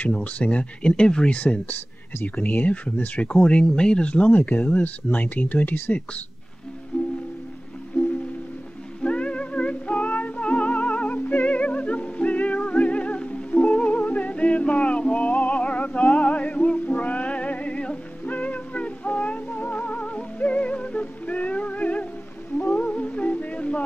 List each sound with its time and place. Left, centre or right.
0.1 s speech: left
6.9 s music: centre
9.0 s music: left